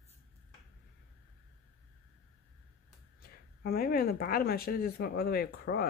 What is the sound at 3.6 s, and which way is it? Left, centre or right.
Speech, left.